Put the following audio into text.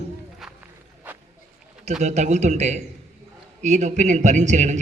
తగులుతుంటే ఈ నొప్పి నేను భరించలేనని.